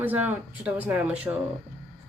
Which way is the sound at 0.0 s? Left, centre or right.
Centre.